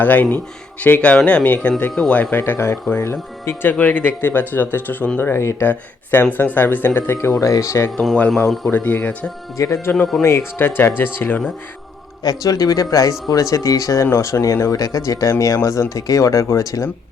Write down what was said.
লাগাইনি, সেই কারণে আমি এখান থেকে ওয়াইফাইটা কানেক্ট করে নিলাম। পিকচার কোয়ালিটি দেখতেই পাচ্ছ যথেষ্ট সুন্দর। আর এটা Samsung service centre থেকে ওরা এসে একদম ওয়াল মাউন্ট করে দিয়ে গেছে, যেটার জন্য কোনো এক্সট্রা চার্জেস ছিল না। অ্যাকচুয়াল টিভিটা প্রাইস পড়েছে 30,999 টাকা, যেটা আমি অ্যামাজন থেকেই অর্ডার করেছিলাম।